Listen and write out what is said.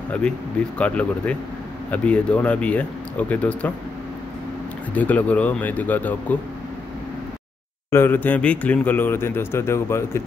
अभी बीफ काट लग रहे थे, अभी ये दोना भी है। ओके दोस्तों, देख लो करो, मैं दिखाता हूँ आपको। रहते हैं अभी क्लीन कर लो रहते हैं दोस्तों। देखो।